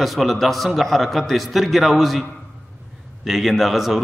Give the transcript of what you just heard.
سوله، دا څنګه حرکت دی، سترګې راوځي. لیکن د هغه.